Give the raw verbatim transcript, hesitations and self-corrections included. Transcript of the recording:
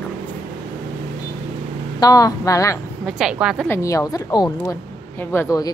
To và nặng, nó chạy qua rất là nhiều, rất ồn luôn. Thế vừa rồi cái.